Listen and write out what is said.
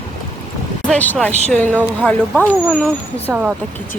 Зайшла щойно в Галю Балувану, взяла такі.